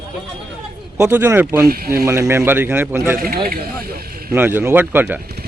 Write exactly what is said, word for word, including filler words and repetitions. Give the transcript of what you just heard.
কতজনের পঞ্চ- মানে মেম্বার এখানে পঞ্চায়েতে? নয় জন। ওয়ার্ড কটা?